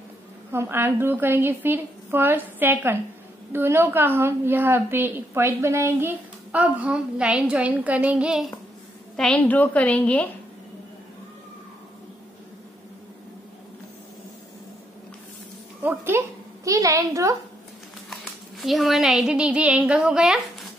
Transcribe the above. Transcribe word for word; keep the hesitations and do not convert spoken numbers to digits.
हम arc draw करेंगे, फिर फर्स्ट सेकंड दोनों का हम यहाँ पे एक पॉइंट बनाएंगे। अब हम लाइन ज्वाइन करेंगे, लाइन ड्रॉ करेंगे। ओके, ठीक, लाइन ड्रॉ, ये हमारा ninety degree angle हो गया।